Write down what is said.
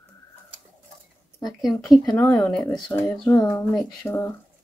I can keep an eye on it this way as well, make sure.